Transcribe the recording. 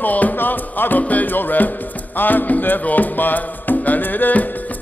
On now, I will pay your rent and never mind.